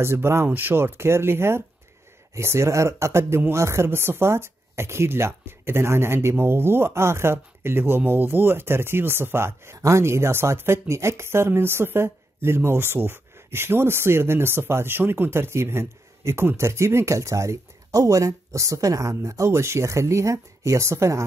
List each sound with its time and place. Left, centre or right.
0.0 s speech: right